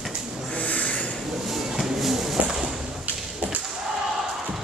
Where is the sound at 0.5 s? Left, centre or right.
Left.